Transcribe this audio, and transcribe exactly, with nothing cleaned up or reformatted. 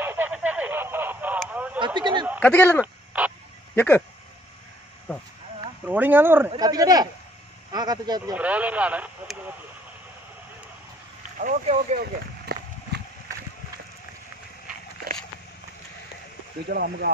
കത്തിക്കല്ലേ, കത്തിക്കല്ലെന്ന് ഞെക്ക്. Rolling ആന്ന് പറഞ്ഞു. കത്തിക്കട്ടെ? ആ, കത്തിക്കാം, കത്തിക്കാം. റോളിംഗ് ആണ്. Okay okay okay. നമുക്ക്.